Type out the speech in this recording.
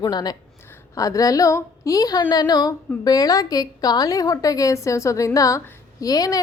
ಗುಣನೇ. ಅದರಲ್ಲೂ ಈ ಹಣ್ಣನ್ನು ಬೆಳಗ್ಗೆ ಖಾಲಿ ಹೊಟ್ಟೆಗೆ ಸೇವಿಸೋದ್ರಿಂದ ಏನೇ.